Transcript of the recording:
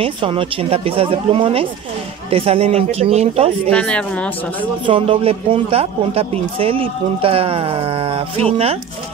Son 80 piezas de plumones, te salen en 500. Están hermosos. Son doble punta, punta pincel y punta fina.